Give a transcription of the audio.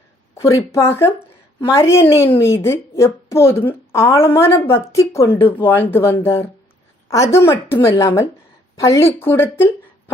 குறிப்பாக மரியன்னையின் மீது எப்போதும் ஆழமான பக்தி கொண்டு வாழ்ந்து வந்தார். அது மட்டுமல்லாமல் பள்ளிக்கூடத்தில்